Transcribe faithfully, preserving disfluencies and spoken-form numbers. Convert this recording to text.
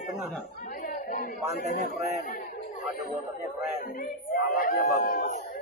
Tengah. Pantainya keren, ada waternya keren, alamnya bagus.